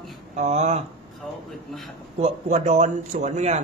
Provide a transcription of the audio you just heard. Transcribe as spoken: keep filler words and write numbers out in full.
อ๋อ เขาอึดมากครับ กลัวกลัวโดนสวนเหมือนกัน